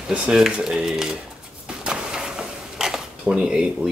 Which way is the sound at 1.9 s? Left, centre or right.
Centre.